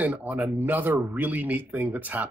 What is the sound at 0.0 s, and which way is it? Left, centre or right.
Speech, right.